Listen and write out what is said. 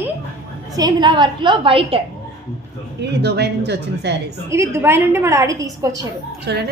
Same ఇలా work లో white. ఇవి దుబాయ్ నుంచి వచ్చిన శారీస్. ఇవి దుబాయ్ నుండి మా డాడీ తీసుకొచ్చారు. చూడండి.